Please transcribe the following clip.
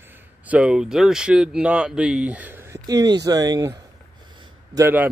So there should not be anything that I